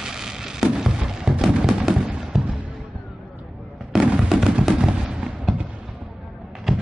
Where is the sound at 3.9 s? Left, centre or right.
Centre.